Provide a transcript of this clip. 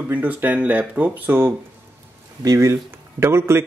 Windows 10 laptop. So we will double click.